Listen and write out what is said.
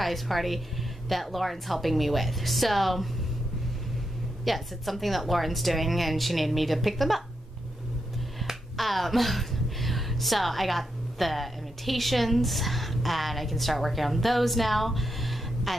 Party that Lauren's helping me with. So yes, it's something that Lauren's doing and she needed me to pick them up. So I got the invitations and I can start working on those now. And